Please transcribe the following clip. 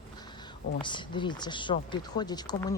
Ось, дивіться, що підходять.